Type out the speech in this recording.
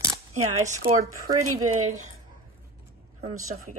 Yeah, I scored pretty big from the stuff we got.